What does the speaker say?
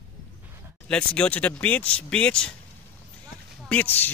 Let's go to the beach, beach, beach.